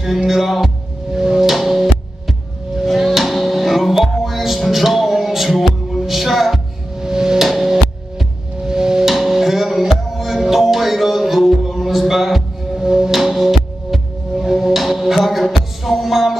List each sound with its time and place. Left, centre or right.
0.3 s music: centre
1.1 s music: centre
1.5 s music: centre
7.0 s music: right
7.3 s music: centre
8.6 s music: right
9.1 s music: centre
12.8 s music: centre
13.1 s music: centre